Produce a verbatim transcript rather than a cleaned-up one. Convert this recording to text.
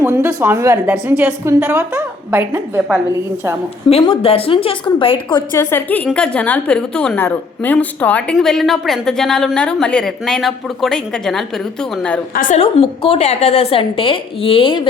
ముందు స్వామివారి దర్శనం చేసుకున్న తర్వాత బయటన దీపాలు వెలిగించాము. మేము దర్శనం చేసుకుని బయటకు వచ్చేసరికి ఇంకా జనాలు పెరుగుతూ ఉన్నారు. మేము స్టార్టింగ్ వెళ్ళినప్పుడు ఎంత జనాలు ఉన్నారు, మళ్ళీ రిటర్న్ అయినప్పుడు కూడా ఇంకా జనాలు పెరుగుతూ ఉన్నారు. అసలు ముక్కోటి ఏకాదశి అంటే ఏ.